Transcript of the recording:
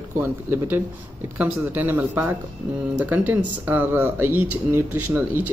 Limited. It comes as a 10 ml pack. The contents are each nutritional, each